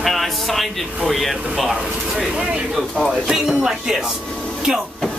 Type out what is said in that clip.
And I signed it for you at the bottom. There you go. Thing like this. Go.